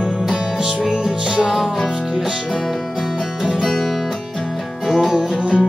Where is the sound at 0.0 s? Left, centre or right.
Centre.